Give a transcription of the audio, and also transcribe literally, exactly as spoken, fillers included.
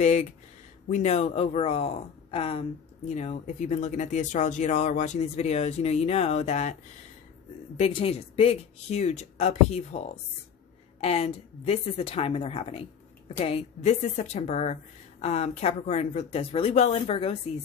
Big, we know overall, um, you know, if you've been looking at the astrology at all or watching these videos, you know, you know that big changes, big, huge upheavals. And this is the time when they're happening. Okay. This is September. Um, Capricorn does really well in Virgo season.